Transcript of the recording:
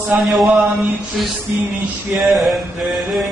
Z aniołami wszystkimi świętymi.